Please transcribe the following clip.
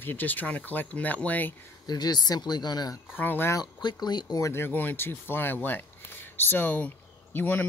If you're just trying to collect them that way, they're just simply going to crawl out quickly or they're going to fly away. So you want to